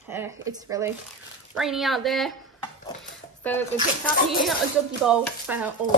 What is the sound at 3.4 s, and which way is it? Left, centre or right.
Speech, centre.